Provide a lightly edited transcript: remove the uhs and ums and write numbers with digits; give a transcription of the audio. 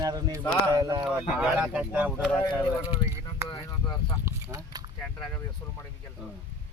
ನೀರು ಬರ್ತಾ ಇಲ್ಲ, ಭಾಳ ಕಷ್ಟ ಆಗ್ಬಿಟ್ಟದ ಸಾಹೇಬ್ರೆ. ಇನ್ನೊಂದು ವರ್ಷ ಟೆಂಡರ್ ಆಗೋದು ಶುರು ಮಾಡಿ ಕೆಲಸ.